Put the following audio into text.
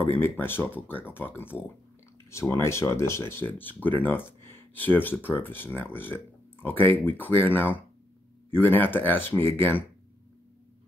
Probably make myself look like a fucking fool. So when I saw this, I said, it's good enough, serves the purpose, and that was it. Okay, we clear now? You're going to have to ask me again.